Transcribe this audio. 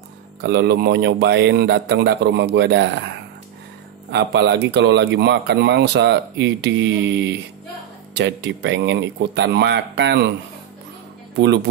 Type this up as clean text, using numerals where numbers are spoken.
Kalau lo mau nyobain, datang dah ke rumah gua dah. Apalagi kalau lagi makan mangsa, idih, jadi pengen ikutan makan. Bulu.